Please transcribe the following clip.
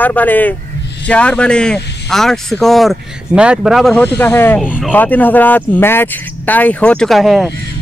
4 बाले 4 बाले 8 score, match बराबर हो चुका है। ख़वातीन हज़रात, मैच टाई हो चुका है।